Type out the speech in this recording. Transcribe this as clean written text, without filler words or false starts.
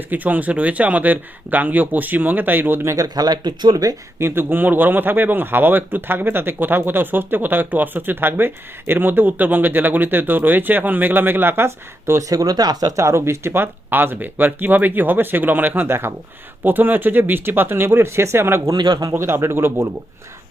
কিছু অংশে রয়েছে আমাদের গাঙ্গেয় পশ্চিমবঙ্গে, তাই রোদ মেঘের খেলা একটু চলবে, কিন্তু গুমোট গরমও থাকবে এবং হাওয়াও একটু থাকবে, তাতে কোথাও কোথাও স্বস্তি, কোথাও একটু অস্বস্তি থাকবে। এর মধ্যে উত্তরবঙ্গের জেলাগুলিতে তো রয়েছে এখন মেঘলা মেঘলা আকাশ, তো সেগুলোতে আস্তে আস্তে আরও বৃষ্টিপাত আসবে। এবার কীভাবে কী হবে সেগুলো আমরা এখানে দেখাবো। প্রথমে হচ্ছে যে বৃষ্টিপাতটা নিয়ে বলি, শেষে আমরা ঘূর্ণিঝড় সম্পর্কিত আপডেটগুলো বলবো।